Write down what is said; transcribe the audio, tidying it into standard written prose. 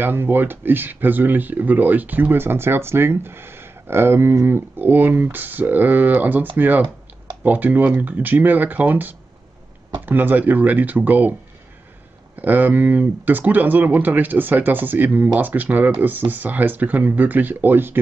Lernen wollt. Ich persönlich würde euch Cubase ans Herz legen. Ansonsten ja, braucht ihr nur einen Gmail-Account und dann seid ihr ready to go. Das Gute an so einem Unterricht ist halt, dass es eben maßgeschneidert ist. Das heißt, wir können wirklich euch